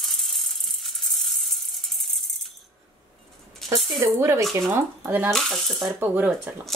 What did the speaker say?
First இதை ஊற வைக்கணும். அதனால ஃபஸ்ட்டு பருப்பை ஊற வச்சிடலாம்.